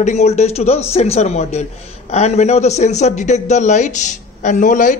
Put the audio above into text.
Voltage to the sensor module, and whenever the sensor detect the light and no light.